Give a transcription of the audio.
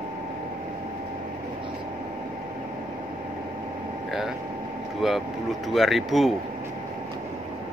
Ya, 22.000.